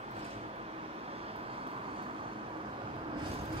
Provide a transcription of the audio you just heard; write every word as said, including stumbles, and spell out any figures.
(no speech)